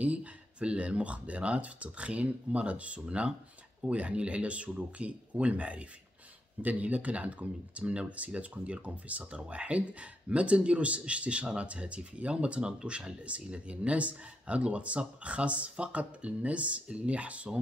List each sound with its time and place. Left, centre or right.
0.0 s speech: right